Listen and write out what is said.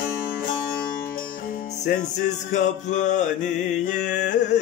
Sensiz kaplaniye.